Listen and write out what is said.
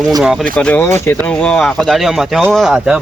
હું નોકરી કર્યો હો ક્ષેત્રમાં આખો દાડી માથે હો આધા.